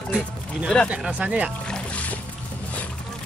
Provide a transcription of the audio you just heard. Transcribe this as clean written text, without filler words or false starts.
Nih, gini amat ya rasanya ya.